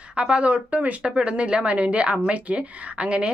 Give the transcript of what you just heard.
അപ്പോൾ അതൊട്ടും ഇഷ്ടപ്പെടുന്നില്ല മനുവിന്റെ അമ്മയ്ക്ക്. അങ്ങനെ.